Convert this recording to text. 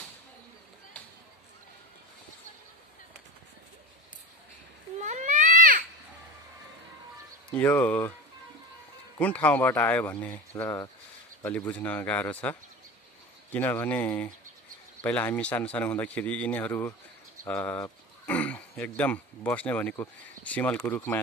यो कुन ठाउँबाट आयो भन्ने र अलि बुझ्न गाह्रो छ, किनभने पहिला हामी सानो सानो हुँदाखेरि यिनीहरू एकदम बस्ने भनेको सिमलको रुखमा।